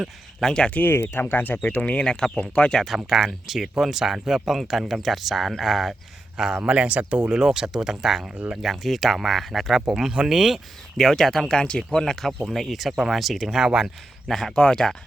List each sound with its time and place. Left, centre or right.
0.4 s speech: centre
0.8 s speech: left
1.8 s speech: left
2.0 s speech: left
2.8 s speech: centre
6.3 s a man's voice: centre
6.7 s speech: right
7.3 s speech: centre
9.8 s speech: centre
10.9 s speech: centre
12.7 s speech: centre
13.7 s speech: centre
14.3 s speech: centre
14.5 s speech: left